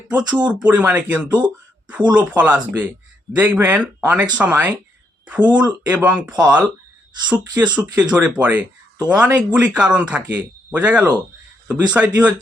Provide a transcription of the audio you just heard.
প্রচুর পরিমাণে কিন্তু ফুল ও ফল আসবে। দেখবেন অনেক সময় ফুল এবং ফল শুকিয়ে শুকিয়ে ঝরে পড়ে, তো অনেকগুলি কারণ থাকে, বোঝা গেল? তো বিষয়টি হচ্ছে।